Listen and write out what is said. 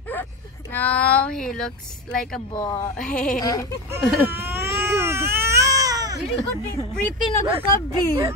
Now he looks like a boy. Dili ko pretty na ko kabi.